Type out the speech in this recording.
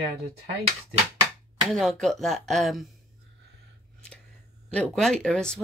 How to taste it. And I got that little grater as well.